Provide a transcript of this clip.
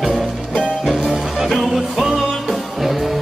No, what fun.